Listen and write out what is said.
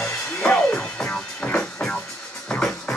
No.